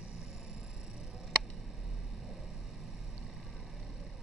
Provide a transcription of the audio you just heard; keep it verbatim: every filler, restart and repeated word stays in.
(no speech)